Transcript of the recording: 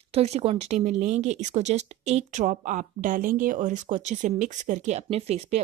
थोड़ी सी क्वांटिटी में लेंगे, इसको जस्ट एक ड्रॉप आप डालेंगे और इसको अच्छे से मिक्स करके अपने फेस पे।